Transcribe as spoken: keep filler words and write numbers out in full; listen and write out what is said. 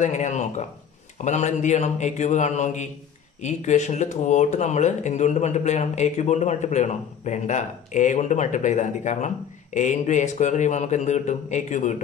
അതെങ്ങനെയാണെന്ന് നോക്കാം. അപ്പോൾ നമ്മൾ എന്ത് ചെയ്യണം? എ ക്യൂബ് കാണണമെങ്കിൽ ഈ ഇക്വേഷനിൽ ത്രൂ ഔട്ട് നമ്മൾ എന്തുകൊണ്ട് മൾട്ടിപ്ലൈ ചെയ്യണം? എ ക്യൂബ് കൊണ്ട് മൾട്ടിപ്ലൈ ചെയ്യണോ? വേണ്ട, എ കൊണ്ട് മൾട്ടിപ്ലൈ ചെയ്താൽ മതി. കാരണം A into A square ചെയ്യുമ്പോൾ നമുക്ക് എന്ത് കിട്ടും? എ ക്യൂബ് കിട്ടും.